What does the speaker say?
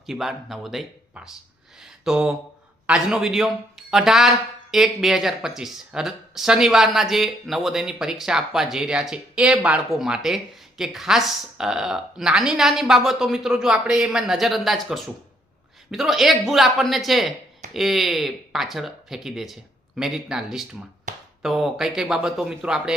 કી બાર Navodaya pass. તો આજનો video 18/1/2025 શનિવારના જે નવોદયની પરીક્ષા આપવા જઈ રહ્યા છે એ બાળકો માટે કે ખાસ નાની નાની બાબતો મિત્રો, જો આપણે એમાં નજરઅંદાજ કરશું મિત્રો, એક ભૂલ આપણને છે એ પાછળ ફેંકી દે છે મેરિટના લિસ્ટમાં. તો કઈ કઈ બાબતો મિત્રો આપણે